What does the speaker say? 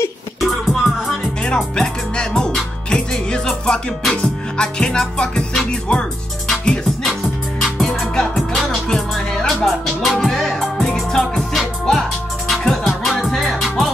And I'm back in that mode. KJ is a fucking bitch. I cannot fucking say these words. He a snitch. And I got the gun up in my hand. I'm about to blow you down. Nigga talking shit. Why? Cause I run town. Why?